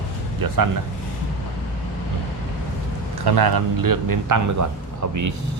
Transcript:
อย่าสั้นนะ ข้างหน้ากันเลือกเน้นตั้งไปก่อนเอาหวี